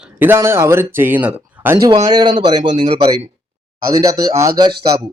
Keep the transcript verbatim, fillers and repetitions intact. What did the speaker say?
ഇതാണ് അവർ ചെയ്യുന്നത്. അഞ്ച് വാഴകളെന്ന് പറയുമ്പോൾ നിങ്ങൾ പറയും, അതിന്റെ അകത്ത് ആകാശ് സാബു.